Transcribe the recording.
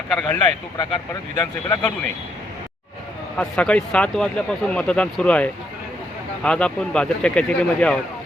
प्रकार घडला आहे तो प्रकार परत विधानसभेला घडू नये. आज सकाळी 7 वाजल्यापासून मतदान सुरू आहे. आज आपण भाजपच्या कचेरीमध्ये आहोत.